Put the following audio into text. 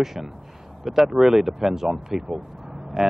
But that really depends on people.